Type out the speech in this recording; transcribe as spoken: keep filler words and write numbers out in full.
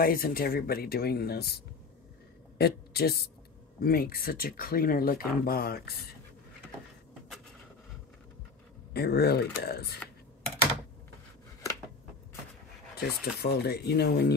Why isn't everybody doing this? It just makes such a cleaner looking box. It really does. Just to fold it. You know, when you